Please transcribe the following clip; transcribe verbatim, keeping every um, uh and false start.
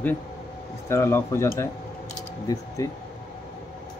Okay, इस तरह lock हो जाता है, देख सकते।